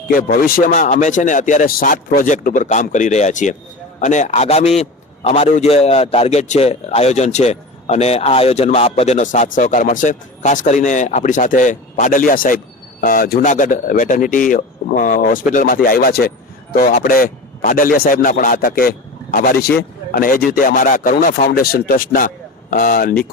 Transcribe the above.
કે ભવિષ્યમાં અમે છે ને અત્યારે 7 પ્રોજેક્ટ ઉપર કામ કરી રહ્યા છીએ અને આગામી અમારું જે ટાર્ગેટ છે, આયોજન છે અને આ આયોજનમાં આપ બધાનો સાથ સહકાર મળશે. ખાસ કરીને આપણી સાથે પાડલિયા સાહેબ જુનાગઢ વેટરનિટી હોસ્પિટલમાંથી આવ્યા છે, તો આપણે પાડલિયા સાહેબના પણ આ તકે આભારી છીએ. અને એ જ રીતે અમારા કરુણા ફાઉન્ડેશન ટ્રસ્ટના.